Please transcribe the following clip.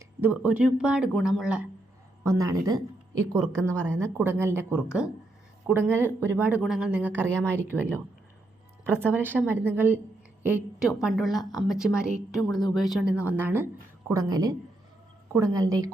ഇത് ഒരുപാട് ഗുണമുള്ള ഒന്നാണിത്. ഈ കുറുക്കെന്ന് പറയുന്നത് കുടങ്ങലിൻ്റെ കുറുക്ക്. കുടങ്ങൽ ഒരുപാട് ഗുണങ്ങൾ നിങ്ങൾക്കറിയാമായിരിക്കുമല്ലോ. പ്രസവരക്ഷ മരുന്നുകളിൽ ഏറ്റവും പണ്ടുള്ള അമ്മച്ചിമാർ ഏറ്റവും കൂടുതൽ ഉപയോഗിച്ചുകൊണ്ടിരുന്ന ഒന്നാണ് കുടങ്ങൽ. കുടങ്ങലിൻ്റെ ഈ.